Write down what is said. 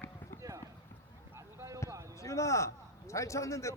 시윤아, 잘 쳤는데.